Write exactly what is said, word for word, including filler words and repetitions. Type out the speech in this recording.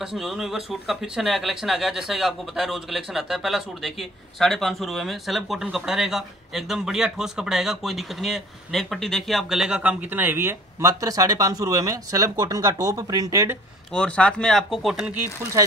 Jhunjhunu suit का फिर से नया कलेक्शन आ गया, जैसा कि आपको पता है रोज कलेक्शन आता है। पहला सूट देखिए साढ़े पाँच सौ रुपये में, स्लब कॉटन कपड़ा रहेगा, एकदम बढ़िया ठोस कपड़ा रहेगा, कोई दिक्कत नहीं है। नेक पट्टी देखिए आप, गले का काम कितना हेवी है। मात्र साढ़े पाँच सौ रुपये में स्लब कॉटन का टॉप प्रिंटेड और साथ में आपको कॉटन की फुल साइज।